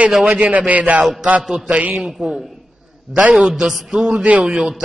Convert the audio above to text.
د وجې نه به یې د اوقاتو تعین کو. دا یو دستور دی او یو.